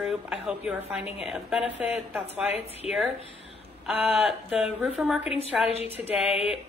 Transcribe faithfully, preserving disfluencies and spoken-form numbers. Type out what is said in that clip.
Group. I hope you are finding it of benefit. That's why it's here. Uh, the roofer marketing strategy today.